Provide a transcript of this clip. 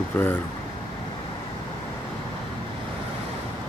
Super.